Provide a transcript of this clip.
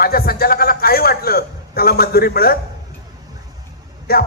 माझ्या संचालकाला काही वाटलं त्याला मंजुरी मिळत. हे.